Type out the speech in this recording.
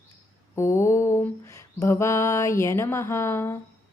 ॐ भवाय नमः.